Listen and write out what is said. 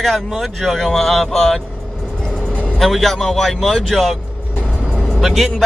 I got a mudjug on my iPod. And we got my white mudjug. But getting back.